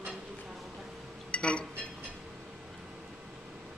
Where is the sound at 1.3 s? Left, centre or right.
Left.